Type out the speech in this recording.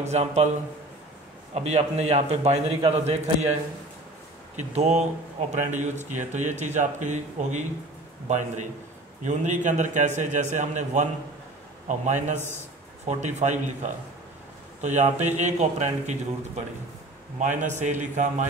Example, अभी आपने यहाँ पे बाइनरी का तो देखा ही है कि दो ऑपरेंड यूज किए, तो ये चीज़ आपकी होगी बाइनरी। यूनरी के अंदर कैसे, जैसे हमने 1 और -45 लिखा तो यहाँ पे एक ऑपरेंड की ज़रूरत पड़ी, -a लिखा,